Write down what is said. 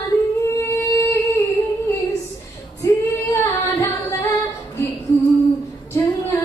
Tiada lagi ku dengar.